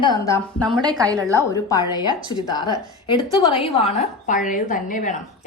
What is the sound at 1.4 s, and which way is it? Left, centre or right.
A woman's voice, centre.